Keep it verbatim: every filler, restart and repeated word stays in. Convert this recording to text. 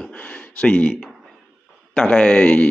所以大概。